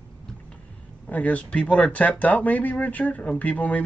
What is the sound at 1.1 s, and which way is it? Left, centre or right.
Speech, centre.